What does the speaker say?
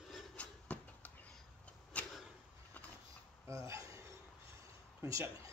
27.